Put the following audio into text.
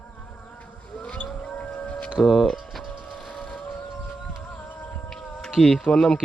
তো কি তোমার নাম কি?